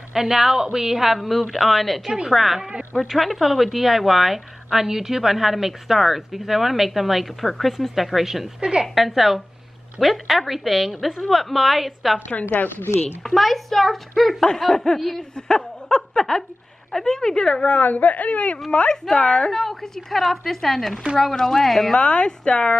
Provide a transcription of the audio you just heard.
And now we have moved on to craft. We're trying to follow a DIY on YouTube on how to make stars because I want to make them like for Christmas decorations. Okay. And so with everything, this is what my stuff turns out to be. My star turns out beautiful. I think we did it wrong, but anyway, my star. No, no, because you cut off this end and throw it away. And my star.